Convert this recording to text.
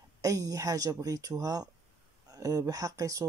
اي حاجة بغيتوها بحق.